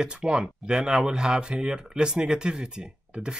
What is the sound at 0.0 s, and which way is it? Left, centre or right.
Speech, centre.